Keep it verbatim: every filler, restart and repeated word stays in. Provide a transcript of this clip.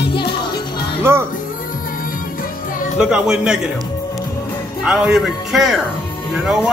Look. Look, I went negative. I don't even care. You know what?